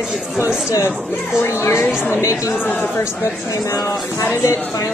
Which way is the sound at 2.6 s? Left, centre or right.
Left.